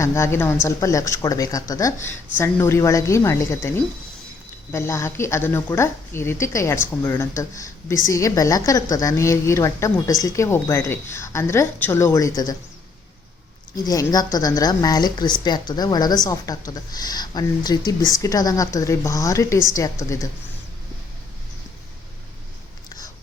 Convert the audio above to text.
ಹಾಗಾಗಿ ನಾವು ಒಂದು ಸ್ವಲ್ಪ ಲಕ್ಷ ಕೊಡಬೇಕಾಗ್ತದೆ. ಸಣ್ಣ ಉರಿ ಒಳಗೆ ಮಾಡ್ಲಿಕತ್ತೀನಿ. ಬೆಲ್ಲ ಹಾಕಿ ಅದನ್ನು ಕೂಡ ಈ ರೀತಿ ಕೈ ಆಡಿಸ್ಕೊಂಡ್ಬಿಡೋಣಂತ. ಬಿಸಿಗೆ ಬೆಲ್ಲ ಕರಗ್ತದೆ, ನೀರು ಗೀರು ಒಟ್ಟ ಮುಟ್ಟಿಸ್ಲಿಕ್ಕೆ ಹೋಗಬೇಡ್ರಿ, ಅಂದ್ರೆ ಚಲೋ ಉಳಿತದ. ಇದು ಹೆಂಗಾಗ್ತದಂದ್ರೆ ಮ್ಯಾಲೆ ಕ್ರಿಸ್ಪಿ ಆಗ್ತದೆ, ಒಳಗೆ ಸಾಫ್ಟ್ ಆಗ್ತದೆ. ಒಂದು ರೀತಿ ಬಿಸ್ಕಿಟ್ ಆದಂಗೆ ಆಗ್ತದೆ ರೀ, ಭಾರಿ ಟೇಸ್ಟಿ ಆಗ್ತದೆ ಇದು.